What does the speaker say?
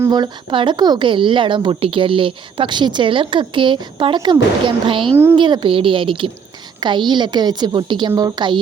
പടക്കമൊക്കെ എല്ലായിടവും പൊട്ടിക്കുമല്ലേ? പക്ഷേ ചിലർക്കൊക്കെ പടക്കം പൊട്ടിക്കാൻ ഭയങ്കര പേടിയായിരിക്കും. കയ്യിലൊക്കെ വെച്ച് പൊട്ടിക്കുമ്പോൾ.